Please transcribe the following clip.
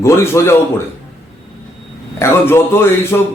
ঘড়ি সোজা উপরে। এখন যত এইসব।